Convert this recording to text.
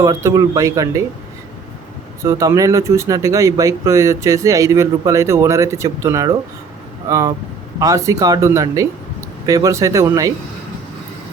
Worthable bike అండి. So తమ్నేల్లో చూసినట్టుగా ఈ బైక్ ప్రైస్ వచ్చేసి 5,000 రూపాయలు అయితే ఓనర్ అయితే చెప్తున్నాడు. ఆర్సీ కార్డు ఉందండి, పేపర్స్ అయితే ఉన్నాయి.